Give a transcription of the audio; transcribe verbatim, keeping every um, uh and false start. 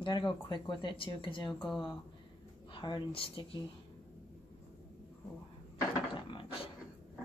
You gotta go quick with it too, because it'll go all hard and sticky. Ooh, not that much.